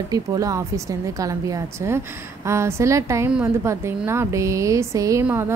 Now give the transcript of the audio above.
போல் ஆஃபீஸ்லேருந்து கிளம்பியாச்சு. சில டைம் வந்து பார்த்திங்கன்னா அப்படியே சேமாக தான்.